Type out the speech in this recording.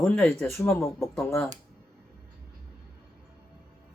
혼자 이제 술만 먹던가.